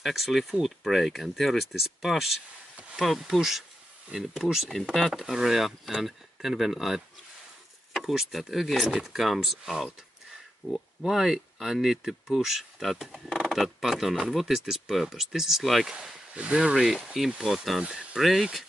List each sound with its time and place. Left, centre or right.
0.0 s speech: centre
10.6 s speech: left
11.1 s speech: centre
17.8 s speech: right
18.1 s speech: centre